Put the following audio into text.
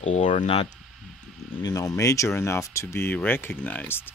or not, major enough to be recognized.